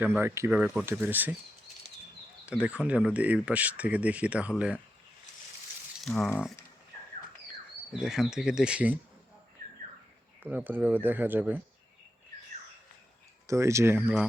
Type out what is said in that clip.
আমরা কিভাবে করতে পেরেছি। তো দেখুন যে আমরা এই পাশ থেকে দেখি তাহলে এখান থেকে দেখি পুরোপুরিভাবে দেখা যাবে। তো এই যে আমরা।